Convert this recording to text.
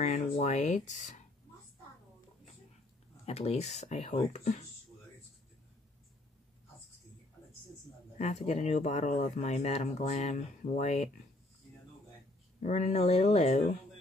White. At least, I hope. I have to get a new bottle of my Madam Glam white. Running a little low.